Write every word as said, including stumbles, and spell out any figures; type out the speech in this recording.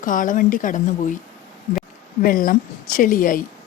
കാളവണ്ടി കടന്നുപോയി. വെള്ളം ചെളിയായി.